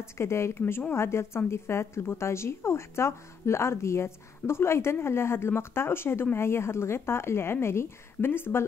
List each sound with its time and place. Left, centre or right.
0.0 s a woman's voice: left